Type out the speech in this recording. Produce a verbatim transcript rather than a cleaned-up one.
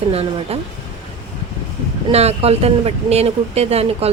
అనమాట. నా కొలతను బట్టి, నేను కుట్టేదాన్ని కొలత.